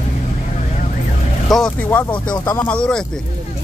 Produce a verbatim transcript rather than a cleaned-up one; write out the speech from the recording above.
Todo está igual para usted, ¿o está más maduro este?